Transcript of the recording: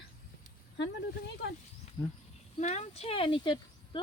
หันมาดูทางนี้ก่อน น้ำแช่นี่จะ